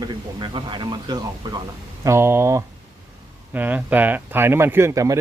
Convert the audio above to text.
มาถึงผมเนี่ยเขาถ่ายน้ำมันเครื่องออกไปก่อนแล้ว อ๋อ นะแต่ถ่ายน้ำมันเครื่องแต่ไม่ได้